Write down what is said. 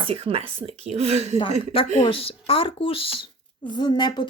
Всіх месників. Так, також аркуш з непотрібним.